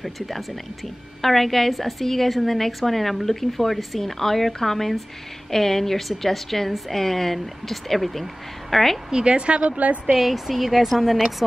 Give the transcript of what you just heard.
For 2019. All right, guys, I'll see you guys in the next one, and I'm looking forward to seeing all your comments and your suggestions and just everything. All right, you guys have a blessed day. See you guys on the next one.